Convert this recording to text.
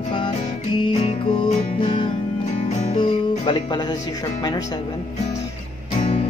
Pag-ikot ng mundo. Balik pala sa C sharp minor 7.